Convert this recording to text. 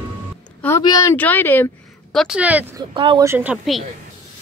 I hope you enjoyed it. Go to the car wash in Tempe.